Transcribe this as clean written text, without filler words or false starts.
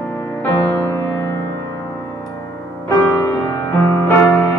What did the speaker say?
(no speech)